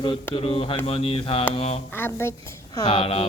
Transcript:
뚜루뚜루 할머니 상어 아버지. 할아버지.